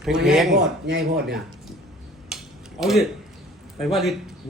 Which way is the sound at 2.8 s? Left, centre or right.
Centre.